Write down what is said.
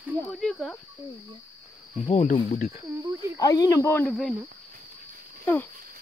Mbudika? Mbondo mbudika. Mbudika. Ayina mbondo vena.